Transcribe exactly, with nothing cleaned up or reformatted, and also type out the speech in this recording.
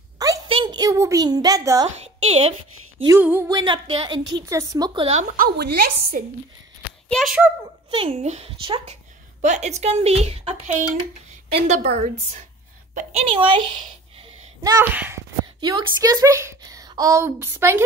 I think it will be better if you went up there and teach the Smoke Alarm a lesson. Yeah, sure thing, Chuck. But it's gonna be a pain in the birds. But anyway, now, if you excuse me, I'll spank